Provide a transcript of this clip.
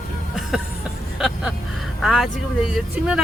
아, 지금 이제 찍는.